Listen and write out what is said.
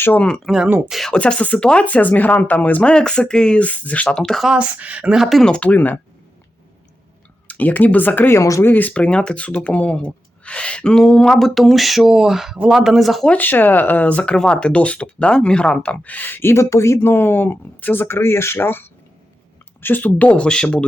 Що ну, оця вся ситуація з мігрантами з Мексики, зі штатом Техас негативно вплине, як ніби закриє можливість прийняти цю допомогу. Ну, мабуть, тому що влада не захоче закривати доступ, да, мігрантам, і, відповідно, це закриє шлях. Щось тут довго ще будуть.